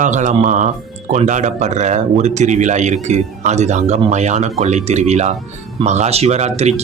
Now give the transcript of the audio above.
கோலாகலமாக கொண்டாடப்படுற ஒரு திருவிழா இருக்குது. அதுதாங்க மயான கொள்ளை திருவிழா. மகா சிவராத்திரிக்கு.